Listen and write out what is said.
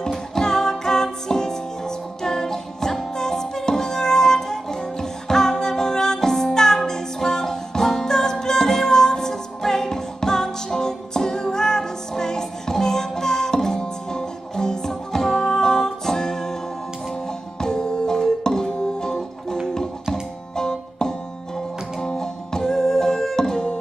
Now I can't see his heels for dirt. He's up there spinning with a redhead girl. I'll never understand this world. Hope those bloody waltzers break. Launch 'em into outer space. Me and Bev can take their place on the waltzers. Do, do, do, do. Do, do.